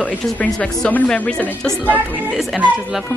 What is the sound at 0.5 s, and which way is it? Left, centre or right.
Speech, centre.